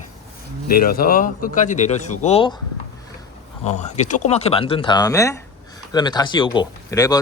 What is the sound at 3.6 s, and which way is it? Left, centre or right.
Speech, centre.